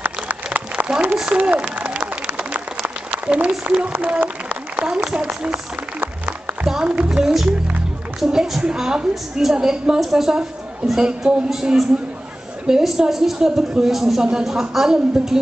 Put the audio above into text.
Dankeschön. Wir möchten nochmal ganz herzlich Dan begrüßen zum letzten Abend dieser Weltmeisterschaft im Feldbogenschießen. Wir möchten euch nicht nur begrüßen, sondern vor allem beglückwünschen.